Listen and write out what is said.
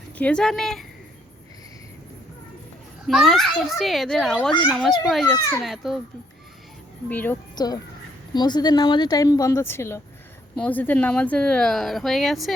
কে জানে নামাজ পড়ছে, এদের আওয়াজে নামাজ পড়াই যাচ্ছে না, এত বিরক্ত। মসজিদের নামাজের টাইম বন্ধ ছিল, মসজিদের নামাজের হয়ে গেছে।